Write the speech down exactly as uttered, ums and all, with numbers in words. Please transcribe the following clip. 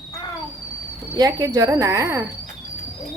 ಯಾಕೆ, ಜ್ವರನಾ?